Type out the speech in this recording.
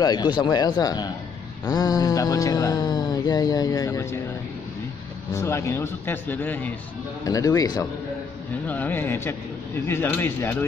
Lah, go somewhere else lah. Ah. Double check lah. Double check lah. You see? So I can also test whether he's Another way, so. I mean, I can check. This other way is the other way.